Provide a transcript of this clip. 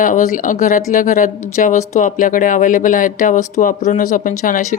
घरातल्या घरात ज्या वस्तू आपल्याकडे अवेलेबल आहेत त्या वस्तू वापरूनच आपण छान अशी.